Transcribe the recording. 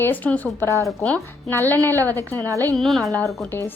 டேஸ்ட்டும் சூப்பராக இருக்கும். நல்லெண்ணெயில் வதக்குனதுனால இன்னும் நல்லாயிருக்கும் டேஸ்ட்.